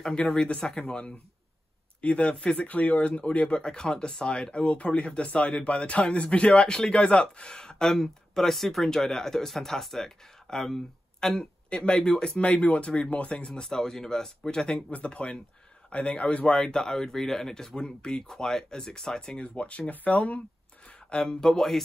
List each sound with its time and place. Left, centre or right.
0.0 s speech: left
13.5 s speech: centre; by 20.4 s left
21.1 s speech: centre